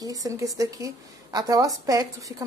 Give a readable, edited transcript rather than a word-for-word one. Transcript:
Sendo que esse daqui, até o aspecto fica